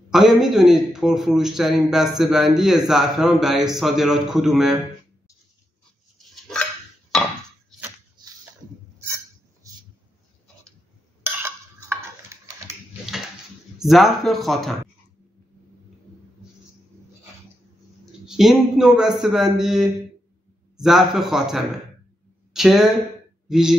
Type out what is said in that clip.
آیا می‌دونید پرفروش‌ترین بسته‌بندی زعفران برای صادرات کدومه؟ ظرف خاتم. این نوع بسته‌بندی ظرف خاتمه که ویژگی.